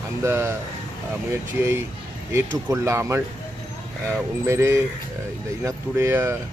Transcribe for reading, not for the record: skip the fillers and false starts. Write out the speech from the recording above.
அந்த முயற்சியை ஏற்றுக்கொள்ளாமல் உண்மையிலே இந்த இனத்துடைய